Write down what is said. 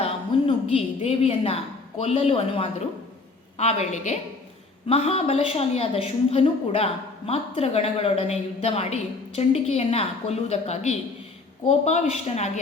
ಮುನ್ನುಗ್ಗಿ ದೇವಿಯನ್ನು ಕೊಲ್ಲಲು ಅನುವಾದರು. ಆ ವೇಳೆಗೆ ಮಹಾಬಲಶಾಲಿಯಾದ ಶುಂಭನೂ ಕೂಡ ಮಾತೃಗಣಗಳೊಡನೆ ಯುದ್ಧ ಮಾಡಿ ಚಂಡಿಕೆಯನ್ನು ಕೊಲ್ಲುವುದಕ್ಕಾಗಿ ಕೋಪಾವಿಷ್ಟನಾಗಿ.